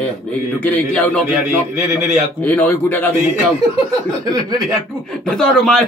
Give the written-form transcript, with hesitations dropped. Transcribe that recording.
Ndũkĩrĩkia hau no Rĩrĩ nĩ rĩaku. Ĩ, no gĩkunde gathubu kau. Rĩrĩ nĩ rĩaku. Nĩ tondũ.